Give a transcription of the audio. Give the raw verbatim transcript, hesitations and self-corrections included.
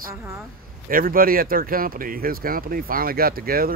Uh-huh. Everybody at their company, his company, finally got together.